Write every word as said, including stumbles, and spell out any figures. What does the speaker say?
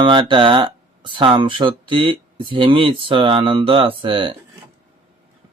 সিনেমাটা ছাম সত্যি ঝেমি ইচ্ছ আনন্দ আছে।